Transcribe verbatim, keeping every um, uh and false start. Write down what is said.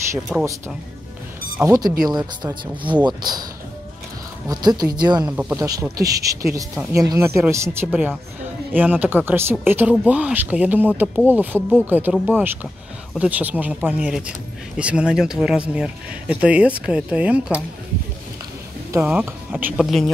Просто. А вот и белая, кстати. Вот. Вот это идеально бы подошло. тысяча четыреста. Я имею в виду на первое сентября. И она такая красивая. Это рубашка. Я думала, это поло, футболка, это рубашка. Вот это сейчас можно померить, если мы найдем твой размер. Это эска, это эмка. Так, а что по длине?